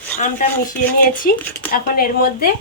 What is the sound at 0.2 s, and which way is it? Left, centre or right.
A woman's voice, centre.